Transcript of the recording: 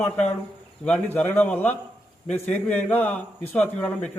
మాట్లాడు, ఇవన్నీ జరగడం వల్ల మేము చైర్మన్గా విశ్వాస తీవ్రం పెట్టడం.